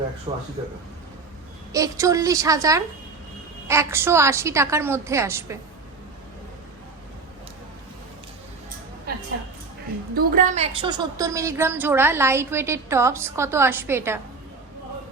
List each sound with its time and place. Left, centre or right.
0.3 s a woman's voice: centre
1.7 s a woman's voice: centre
10.2 s a woman's voice: right; by 14.2 s centre